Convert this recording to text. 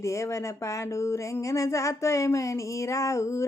देवन पांडुरंगन जातोय म्हणी राहू.